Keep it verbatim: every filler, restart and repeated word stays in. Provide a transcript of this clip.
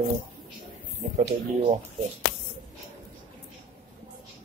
Ñu côté ji wo.